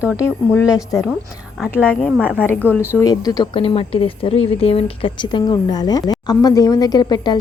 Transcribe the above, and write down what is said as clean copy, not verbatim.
తోటి ముళ్ళేస్తారు. అట్లాగే వరి గొలుసు, ఎద్దు తొక్కని మట్టి తెస్తారు. ఇవి దేవునికి ఖచ్చితంగా ఉండాలి. అమ్మ దేవుని దగ్గర పెట్టాల్సిన.